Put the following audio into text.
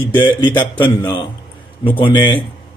Lidè li t ap tann nan. Nou konnen.